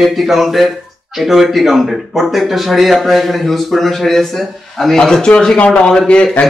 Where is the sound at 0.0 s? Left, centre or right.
Centre.